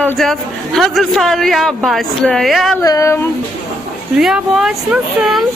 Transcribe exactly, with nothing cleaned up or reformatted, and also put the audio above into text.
Alacağız. Hazırsan Rüya, başlayalım. Rüya, bu ağaç nasıl?